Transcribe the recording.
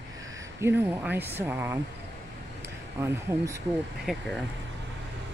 You know, I saw on Homeschool Picker.